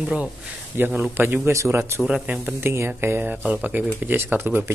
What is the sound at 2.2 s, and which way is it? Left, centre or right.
Speech, centre.